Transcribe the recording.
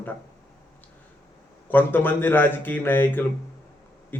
కొంతమంది రాజకీయ నాయకులు.